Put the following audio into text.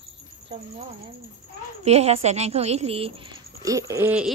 Bây giờ sẽ này không ít lý.